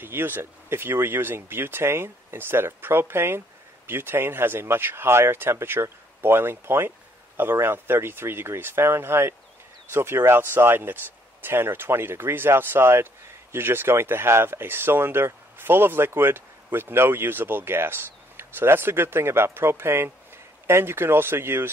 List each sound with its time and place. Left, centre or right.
0.0 s speech: right